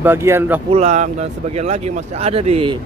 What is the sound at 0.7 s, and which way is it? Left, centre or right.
Speech, right.